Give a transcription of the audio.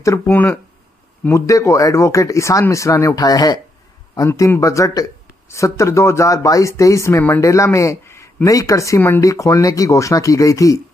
महत्वपूर्ण मुद्दे को एडवोकेट ईशान मिश्रा ने उठाया है। अंतिम बजट सत्र 2022-23 में मंडेला में नई कृषि मंडी खोलने की घोषणा की गई थी।